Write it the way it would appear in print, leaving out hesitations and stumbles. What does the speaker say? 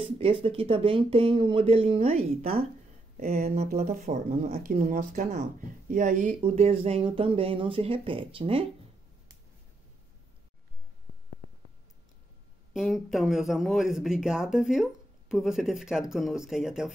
Esse daqui também tem o modelinho aí, tá? Na plataforma, aqui no nosso canal. E aí, o desenho também não se repete, né? Então, meus amores, obrigada, viu? Por você ter ficado conosco aí até o